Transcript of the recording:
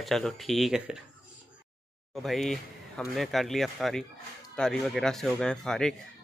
चलो ठीक है फिर। तो भाई हमने कर ली अफ्तारी, अफ्तारी वगैरह से हो गए हैं फारिग।